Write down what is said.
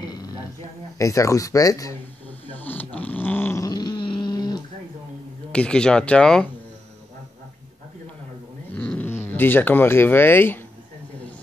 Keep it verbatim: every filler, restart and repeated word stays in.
Et ça rouspète? Qu'est-ce que j'entends? Déjà comme un réveil.